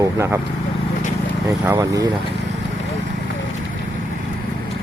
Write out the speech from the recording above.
นะครับ ในเช้าวันนี้นะครับ